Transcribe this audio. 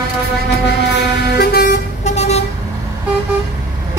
(no speech)